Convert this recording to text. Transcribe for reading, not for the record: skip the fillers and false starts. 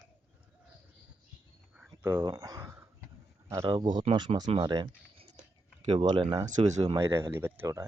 তো আরও বহুত মাছ মাছ মারে, কেউ বলে না, চুপে চুপে মাইরা খালি বাচ্চা ওটা।